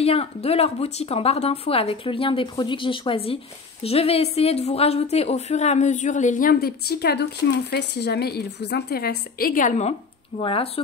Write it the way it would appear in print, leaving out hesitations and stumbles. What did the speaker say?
Lien de leur boutique en barre d'infos avec le lien des produits que j'ai choisis. Je vais essayer de vous rajouter au fur et à mesure les liens des petits cadeaux qu'ils m'ont fait si jamais ils vous intéressent également. Voilà, ce